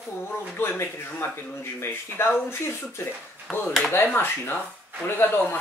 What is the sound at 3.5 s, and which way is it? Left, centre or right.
Speech, left.